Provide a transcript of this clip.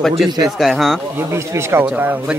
25 piece का है। हाँ, ये 20 पीस का होता है।